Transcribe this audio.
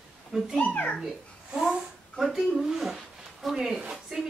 မသိဘူးတဲ့။ဟောမသိဘူးတော့ဟုတ်ကဲ့စိတ်။